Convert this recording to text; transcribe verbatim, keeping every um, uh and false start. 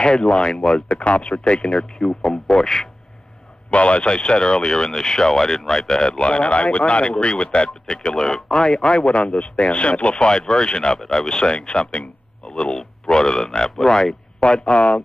Headline was the cops are taking their cue from Bush. Well, as I said earlier in the show, I didn't write the headline, and I would Well, I- I not agree with that particular I, I would understand that. Simplified version of it. I was saying something a little broader than that. But. Right. But uh,